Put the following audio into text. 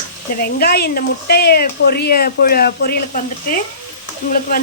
இந்த வெங்காயம் இந்த முட்டையை பொரியலுக்கு வந்துட்டு உங்களுக்கு.